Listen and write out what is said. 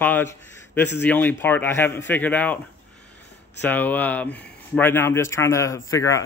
Podge. This is the only part I haven't figured out. So right now I'm just trying to figure out